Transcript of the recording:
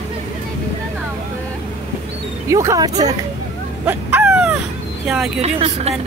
Yok artık. Bak, aa! Ya görüyor musun ben?